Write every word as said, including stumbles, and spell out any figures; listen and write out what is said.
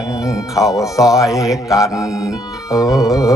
งเข้าซอยกันเออ